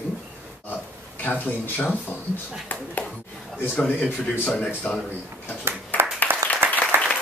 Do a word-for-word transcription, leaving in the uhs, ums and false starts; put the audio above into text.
Uh, Kathleen Chalfant is going to introduce our next honoree. Kathleen.